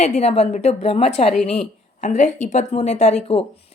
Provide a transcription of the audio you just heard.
ದಿನ ಬಂದ್ಬಿಟ್ಟು ಬ್ರಹ್ಮಚಾರಿಣಿ, ಅಂದರೆ 23ನೇ ತಾರೀಕು.